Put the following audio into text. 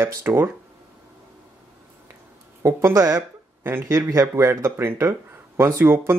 App Store. Open the app and here we have to add the printer. Once you open